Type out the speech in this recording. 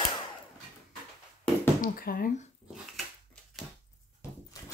Okay.